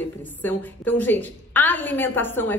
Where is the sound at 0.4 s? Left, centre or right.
Centre.